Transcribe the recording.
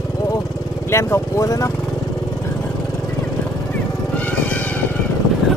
โอ้โอ้แล่นเขากูซะเนาะ